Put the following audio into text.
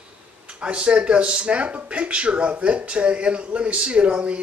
I said, snap a picture of it and let me see it on the